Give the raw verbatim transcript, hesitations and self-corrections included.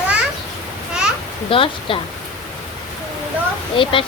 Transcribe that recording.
হ্যাঁ। দশটা। এই পাশে।